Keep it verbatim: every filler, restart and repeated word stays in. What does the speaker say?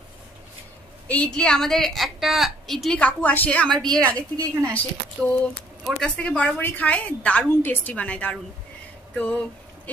এই ইডলি আমাদের একটা ইডলি কাকু আসে, আমার বিয়ের আগে থেকে এখানে আসে, তো ওর কাছ থেকে বরাবরই খায়, দারুণ টেস্টি বানায়, দারুণ। তো।